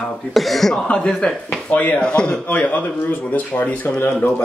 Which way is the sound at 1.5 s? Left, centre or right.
Left.